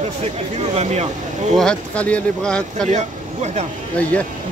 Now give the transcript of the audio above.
2400. وهاد التقاليه اللي بغاها التقاليه بوحدها. اييه.